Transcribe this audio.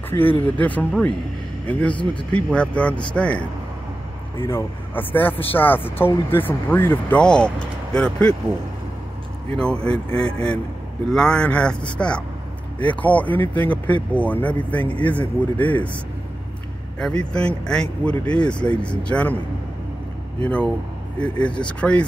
Created a different breed. And this is what the people have to understand. You know, a Staffordshire is a totally different breed of dog than a pit bull. You know, and the lion has to stop. They call anything a pit bull, and everything isn't what it is. Everything ain't what it is, ladies and gentlemen. You know, it's just crazy.